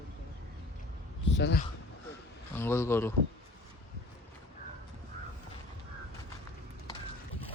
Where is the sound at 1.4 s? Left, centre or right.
Left.